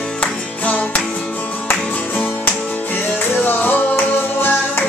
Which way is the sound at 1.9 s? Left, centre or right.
Left.